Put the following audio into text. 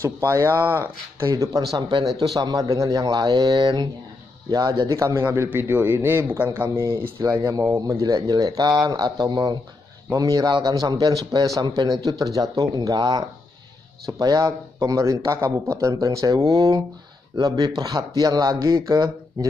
Supaya kehidupan sampean itu sama dengan yang lain. Ya, jadi kami ngambil video ini bukan kami istilahnya mau menjelek-jelekkan atau memiralkan sampean supaya sampean itu terjatuh, enggak. Supaya pemerintah Kabupaten Pringsewu lebih perhatian lagi ke.